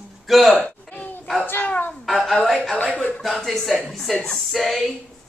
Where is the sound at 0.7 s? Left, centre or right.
Left.